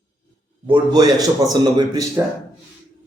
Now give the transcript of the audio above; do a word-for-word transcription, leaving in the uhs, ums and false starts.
Board বই একশো পঁচানব্বই পৃষ্ঠা।